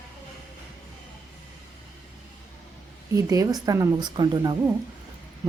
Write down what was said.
ಈ ದೇವಸ್ಥಾನ ಮುಗಿಸ್ಕೊಂಡು ನಾವು.